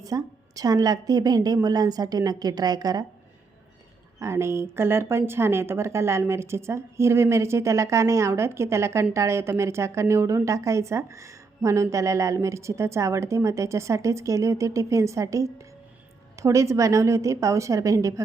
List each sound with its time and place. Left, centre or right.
0.0 s a woman's voice: right
4.2 s a woman's voice: right